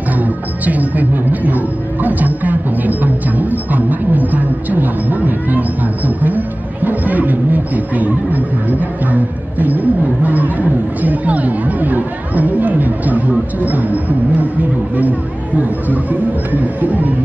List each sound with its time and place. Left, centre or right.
0.2 s music: right
13.7 s a sound: right
15.0 s music: right